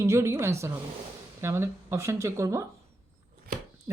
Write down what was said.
Injured you answer হবে। তাহলে আমাদের অপশান চেক করবো।